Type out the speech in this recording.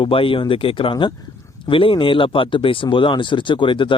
ரூபாய் வந்து கேட்குறாங்க. விலை நேரில் பார்த்து பேசும்போது அனுசரித்து குறைத்து.